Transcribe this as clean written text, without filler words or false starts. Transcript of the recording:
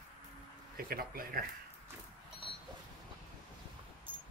Pick it up later.